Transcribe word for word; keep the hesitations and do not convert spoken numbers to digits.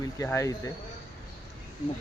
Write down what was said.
होईल की आहे इथे.